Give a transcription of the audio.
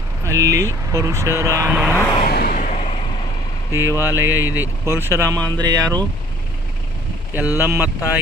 ಅಲ್ಲಿ ಪರಶುರಾಮನ ದೇವಾಲಯ ಇದೆ. ಪರಶುರಾಮ ಅಂದರೆ ಯಾರು? ಎಲ್ಲಮ್ಮ ತಾಯಿ.